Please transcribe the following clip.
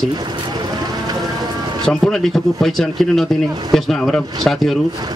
सम्पूर्ण लेखकको पहिचान किन नदिने, त्यसमा हाम्रा साथीहरू।